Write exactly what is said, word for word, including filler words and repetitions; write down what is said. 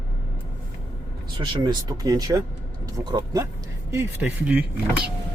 Słyszymy stuknięcie dwukrotne i w tej chwili już.